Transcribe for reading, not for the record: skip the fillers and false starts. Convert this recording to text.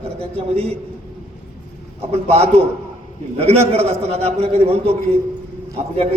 कारण त्यांच्यामध्ये आपण पाहतो की लग्न करत असताना आता आपण कधी म्हणतो की आपल्या.